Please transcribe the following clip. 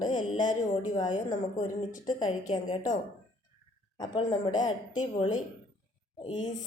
എല്ലാവരും ഓടി വായോ, നമുക്ക് ഒരുമിച്ചിട്ട് കഴിക്കാം കേട്ടോ. അപ്പോൾ നമ്മുടെ അടിപൊളി ഈസി.